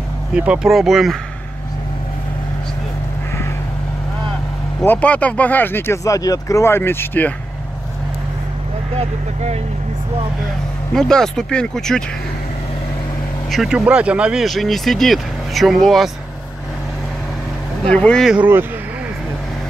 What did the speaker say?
И попробуем. Лопата в багажнике сзади, открывай мечте. Да, тут такая не слабая. Ну да, ступеньку чуть убрать, она, видишь, и не сидит, в чем ЛуАЗ. И выигрывает.